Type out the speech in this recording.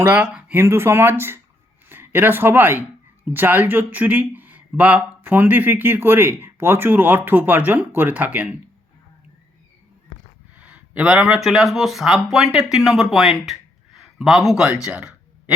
হিন্দু সমাজ, এরা সবাই জাল জোচ্চুরি বা ফন্দি ফিকির করে প্রচুর অর্থ উপার্জন করে থাকেন। এবার আমরা চলে আসবো সাব পয়েন্টের 3 নম্বর পয়েন্ট, বাবু কালচার।